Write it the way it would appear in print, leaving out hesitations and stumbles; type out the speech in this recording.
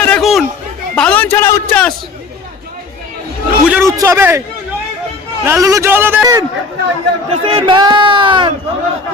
দেখুন বাঁধন ছাড়া উচ্ছ্বাস পুজোর উৎসবে। লালুলু জনতা দিন। ম্যান।